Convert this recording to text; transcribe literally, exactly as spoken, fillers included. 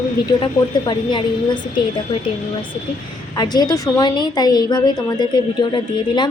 আমি ভিডিওটা করতে পারিনি। আর ইউনিভার্সিটি, এই দেখো এটা ইউনিভার্সিটি। আর যেহেতু সময় নেই তাই এইভাবেই তোমাদেরকে ভিডিওটা দিয়ে দিলাম।